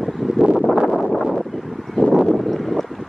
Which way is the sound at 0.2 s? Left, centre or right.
Centre.